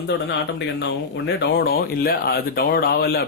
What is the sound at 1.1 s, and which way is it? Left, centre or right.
Speech, left.